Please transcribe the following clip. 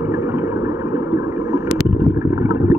(no speech)